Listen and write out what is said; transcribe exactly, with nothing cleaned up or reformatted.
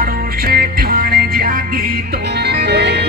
सेठान जागी तो।